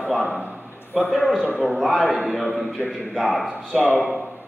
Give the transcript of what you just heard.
Fun. But there was a variety of Egyptian gods. So